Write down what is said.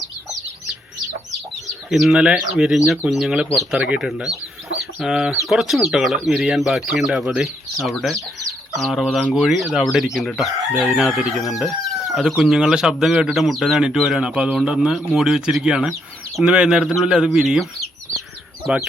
ഇന്നലെ വിരിഞ്ഞ കുഞ്ഞുങ്ങളെ പുറത്തിറക്കിയിട്ടുണ്ട്. കുറച്ച് മുട്ടകൾ വിരിയാൻ ബാക്കിയുണ്ട്. അപ്പോൾ ദേ അവിടെ 60-ാം കോഴി ഇത് അവിടെ ഇരിക്കുന്നുണ്ട് കേട്ടോ. ഇത് അതിനകത്തിരിക്കുന്നുണ്ട്. അത് കുഞ്ഞുങ്ങളുടെ ശബ്ദം കേട്ടിട്ട് മുട്ട എണീറ്റ് വരികയാണ്. അപ്പോൾ അതുകൊണ്ടൊന്ന് മൂടി വെച്ചിരിക്കുകയാണ്. ഇന്ന് വൈകുന്നേരത്തിനുള്ളിൽ അത് വിരിയും. ബാക്കി.